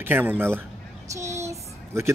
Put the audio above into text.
The camera, Mella. Cheese. Look at